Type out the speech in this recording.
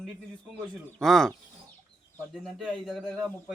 రెండింటిని తీసుకొని కోసిర్రు. 18 అంటే ఐదు దగ్గర దగ్గర 30.